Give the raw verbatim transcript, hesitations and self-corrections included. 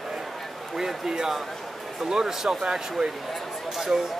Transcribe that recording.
We have the, uh, the loader self-actuating. So.